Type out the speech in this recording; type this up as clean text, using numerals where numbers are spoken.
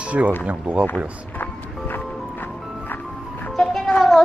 치즈가 그냥 녹아버렸어.